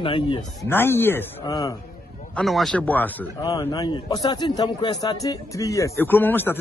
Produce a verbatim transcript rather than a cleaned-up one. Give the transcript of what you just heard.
Nine years. Nine years. Ah. Ana wahyɛ bɔ ase. Ah, nine years. Ɔstart ntam kora, start three years. Ekurom ɔmo start.